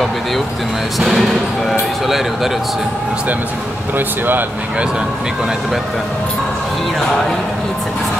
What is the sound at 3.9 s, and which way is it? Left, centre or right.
Speech, right.